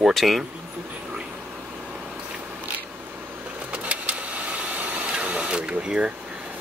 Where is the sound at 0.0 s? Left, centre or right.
Centre.